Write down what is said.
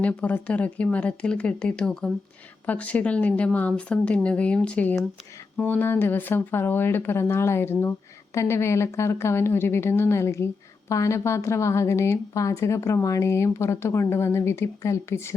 പുറത്തിറക്കി മരത്തിൽ കെട്ടിത്തൂക്കും. പക്ഷികൾ നിന്റെ മാംസം തിന്നുകയും ചെയ്യും. മൂന്നാം ദിവസം ഫറവോയുടെ പിറന്നാളായിരുന്നു. തന്റെ വേലക്കാർക്ക് അവൻ ഒരു വിരുന്നു നൽകി. പാനപാത്രവാഹകനെയും പാചകപ്രമാണിയെയും പുറത്തു കൊണ്ടുവന്ന് വിധി കൽപ്പിച്ചു.